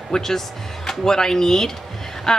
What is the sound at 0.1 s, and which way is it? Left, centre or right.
A woman's voice, centre.